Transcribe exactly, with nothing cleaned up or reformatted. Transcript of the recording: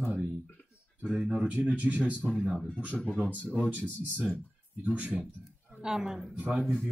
Marii, której narodziny dzisiaj wspominamy, Bóg Wszechmogący, Ojciec i Syn, i Duch Święty. Amen. Trwajmy w